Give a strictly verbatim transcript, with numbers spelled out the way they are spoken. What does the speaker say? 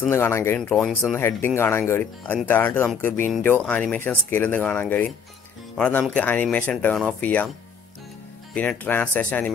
എന്ന് കാണാൻ കഴിയും. ഡ്രോയിങ്സ് എന്ന ഹെഡിങ് കാണാൻ കഴിയും. അതിന് താഴെ നമുക്ക് window animation scale എന്ന് കാണാൻ കഴിയും. അവിടെ നമുക്ക് animation turn of ചെയ്യാം. പിന്നെ ട്രാൻസ്ലേഷൻ.